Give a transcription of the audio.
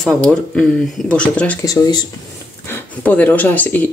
Por favor, vosotras que sois poderosas y